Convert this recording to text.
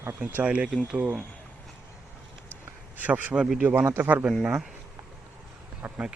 আপনি চাইলে কিন্তু সবসময় ভিডিও বানাতে পারবেন না। আপনাকে।